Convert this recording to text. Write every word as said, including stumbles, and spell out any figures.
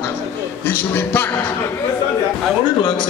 It should be packed. I wanted to ask.